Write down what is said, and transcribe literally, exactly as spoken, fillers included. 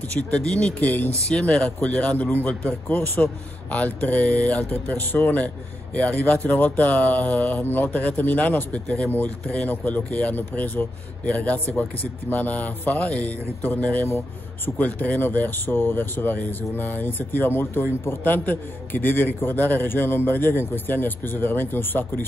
Cittadini che insieme raccoglieranno lungo il percorso altre, altre persone e arrivati una volta, una volta arrivati a Milano aspetteremo il treno, quello che hanno preso le ragazze qualche settimana fa, e ritorneremo su quel treno verso, verso Varese. Una iniziativa molto importante che deve ricordare la Regione Lombardia che in questi anni ha speso veramente un sacco di